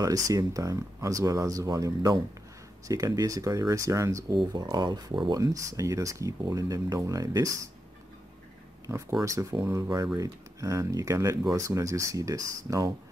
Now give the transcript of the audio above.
At the same time, as well as volume down. So you can basically rest your hands over all four buttons and you just keep holding them down like this. Of course, the phone will vibrate and you can let go as soon as you see this. Now,